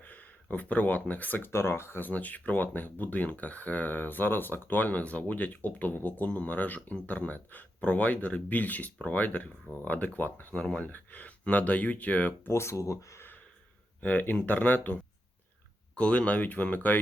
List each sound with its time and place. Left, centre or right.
0.0 s speech: left
12.5 s speech: left
14.0 s speech: left